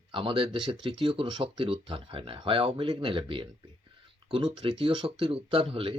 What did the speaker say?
আমাদের দেশে তৃতীয় কোনো শক্তির উত্থান হয় না, হয় আওয়ামী লীগ নাইলে বিএনপি। কোনো তৃতীয় শক্তির উত্থান হলে।